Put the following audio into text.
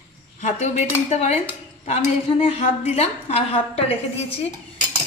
হাতেও বেটে নিতে পারেন। তা আমি এখানে হাফ দিলাম আর হাফটা রেখে দিয়েছি।